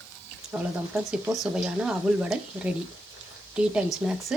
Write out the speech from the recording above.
அவ்வளோதான் ஃப்ரெண்ட்ஸ். இப்போது சுவையான அவல் வடை ready. Tea time snacks.